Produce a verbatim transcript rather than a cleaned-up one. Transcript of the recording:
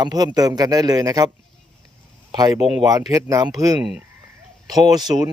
เพิ่มเติมกันได้เลยนะครับ ไผ่บงหวานเพชรน้ำผึ้ง โทร